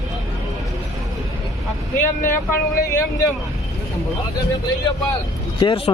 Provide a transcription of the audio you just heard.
આ 1391 લઈ એમ જેમ. 1300.